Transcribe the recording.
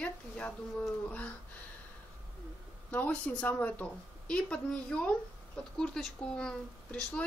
Я думаю, на осень самое то. И под нее, под курточку, пришло.